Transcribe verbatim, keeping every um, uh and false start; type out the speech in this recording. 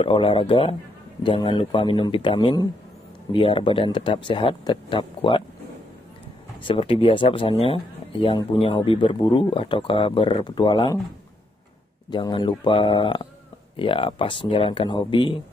Berolahraga, jangan lupa minum vitamin biar badan tetap sehat, tetap kuat. Seperti biasa pesannya, yang punya hobi berburu ataukah berpetualang, jangan lupa ya pas menjalankan hobi.